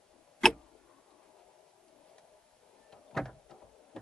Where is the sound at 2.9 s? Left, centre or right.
Centre.